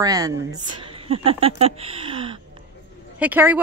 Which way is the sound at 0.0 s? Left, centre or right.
Centre.